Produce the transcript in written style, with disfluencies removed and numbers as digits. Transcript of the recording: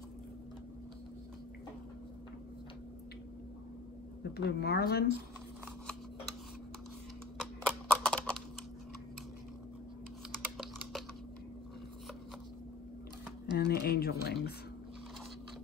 The blue marlin. And the angel wings.